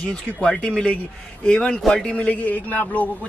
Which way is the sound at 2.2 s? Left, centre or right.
Left.